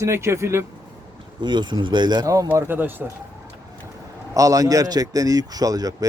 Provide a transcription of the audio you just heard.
Kefilim. Duyuyorsunuz beyler. Tamam mı arkadaşlar? Alan gerçekten iyi kuş alacak.